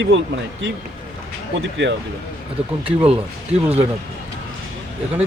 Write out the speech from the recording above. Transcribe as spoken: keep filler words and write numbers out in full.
বল মানে কি প্রতিক্রিয়া দিবেন? এতক্ষণ কি বললাম, কি বুঝলেন আপনি এখানে?